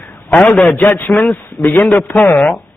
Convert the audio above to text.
All the judgments begin to pour.